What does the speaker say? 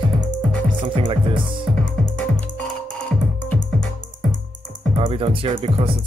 Something like this. We don't hear it because it's